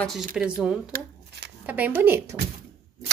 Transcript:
De presunto. Tá bem bonito.